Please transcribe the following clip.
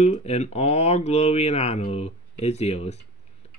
And all glory and honor is yours.